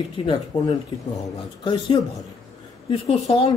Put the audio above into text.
16 exponent कितना होगा, तो कैसे भरे इसको सॉल्व।